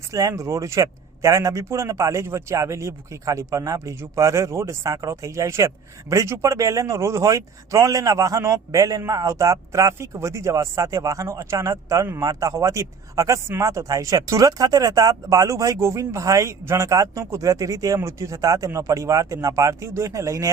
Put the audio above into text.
Lane road છે, ત્યારે નબીપુર અને પાલેજ વચ્ચે આવેલી ભૂખી ખાડી પરના બ્રિજ ઉપર રોડ સાંકડો થઈ જાય છે. બ્રિજ ઉપર બે લેનનો રોડ હોય, ત્રણ લેનના વાહનો બે લેનમાં આવતા ટ્રાફિક વધી જવા સાથે વાહનો અચાનક ટર્ન મારતા હોવાથી અકસ્માતો થાય છે. સુરત ખાતે રહેતા બાલુભાઈ ગોવિંદભાઈ જણકાતનું કુદરતી રીતે મૃત્યુ થતા તેમનો પરિવાર તેમના પાર્થિવ દેહને લઈને.